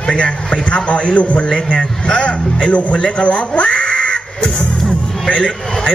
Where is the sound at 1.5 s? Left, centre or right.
Centre.